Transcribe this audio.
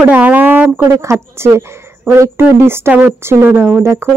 করে আরাম করে খাচ্ছে, ওর একটু ডিস্টার্ব হচ্ছিল না। ও দেখো।